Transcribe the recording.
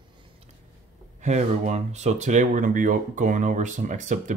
Hey everyone, so today we're going to be going over some acceptability.